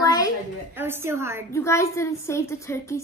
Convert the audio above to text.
That was too hard. You guys didn't save the turkey.